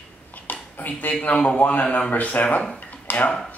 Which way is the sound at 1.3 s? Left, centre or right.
Left.